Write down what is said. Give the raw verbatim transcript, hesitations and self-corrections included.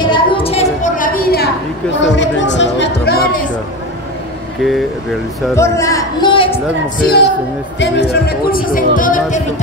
La lucha es por la vida, por y que se los recursos unen a la otra naturales, marcha que realizaron por la no las mujeres en este extracción de día nuestros recursos en ocho de marzo. todo el territorio.